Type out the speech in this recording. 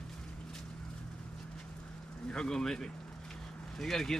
Y'all gonna make me. You gotta get.